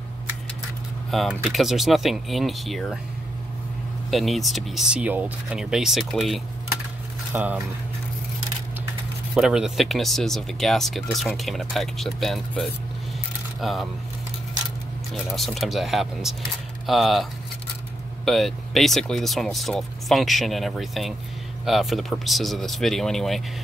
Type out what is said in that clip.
Because there's nothing in here that needs to be sealed, and you're basically, whatever the thickness is of the gasket, this one came in a package that bent, but, you know, sometimes that happens. But basically this one will still function and everything, for the purposes of this video anyway.